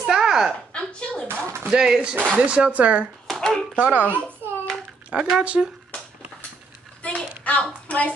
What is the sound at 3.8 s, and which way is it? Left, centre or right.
Speech, right.